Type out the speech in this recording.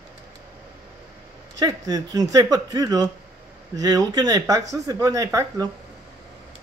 Check, tu ne sais pas dessus, là. J'ai aucun impact. Ça, c'est pas un impact, là.